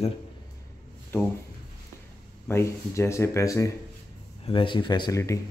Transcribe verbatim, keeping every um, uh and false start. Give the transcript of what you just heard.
तो भाई जैसे पैसे वैसी फैसिलिटी।